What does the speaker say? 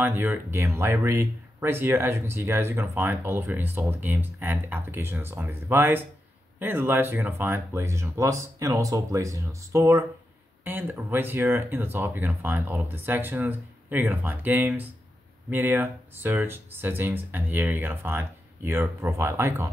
Your game library. Right here, as you can see guys, you're gonna find all of your installed games and applications on this device. Here in the left, you're gonna find PlayStation Plus and also PlayStation Store. And right here in the top, you're gonna find all of the sections. Here you're gonna find games, media, search, settings, and here you're gonna find your profile icon.